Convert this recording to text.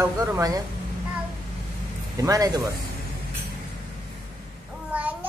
Tahu ke rumahnya? Tahu. Di mana itu, Bos? Rumahnya.